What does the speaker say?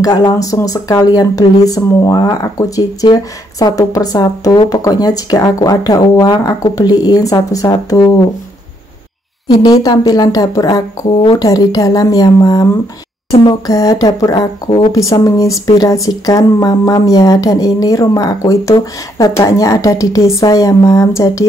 Nggak langsung sekalian beli semua, aku cicil satu persatu. Pokoknya jika aku ada uang, aku beliin satu-satu. Ini tampilan dapur aku dari dalam ya, Mam. Semoga dapur aku bisa menginspirasikan mamam ya. Dan ini rumah aku itu letaknya ada di desa ya, Mam. Jadi